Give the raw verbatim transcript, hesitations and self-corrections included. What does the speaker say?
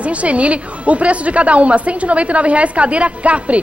Em chenille, o preço de cada uma, cento e noventa e nove reais, cadeira Capri.